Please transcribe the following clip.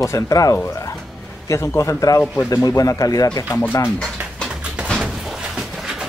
Concentrado, ¿verdad? Que es un concentrado pues de muy buena calidad que estamos dando.